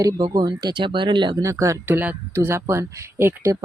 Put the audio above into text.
बघून त्याच्याबरोबर लग्न कर. तुला तुझा पण एकटेपणा.